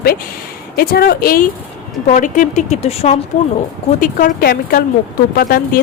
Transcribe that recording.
এছাড়াও এই বডি ক্রিমটি কিন্তু সম্পূর্ণ ক্ষতিকর কেমিক্যাল মুক্ত উপাদান দিয়ে।